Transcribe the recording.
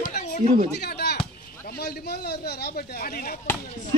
20.